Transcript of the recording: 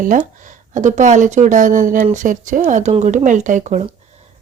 അത് പാല് ചൂടാകുന്നതിനനുസരിച്ച് അതും കൂടി മെൽട്ടായിക്കോളും.